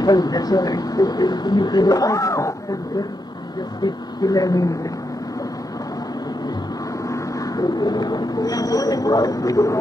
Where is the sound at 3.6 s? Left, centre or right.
Left.